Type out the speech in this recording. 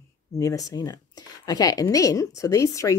Never seen it. Okay, and then, so these three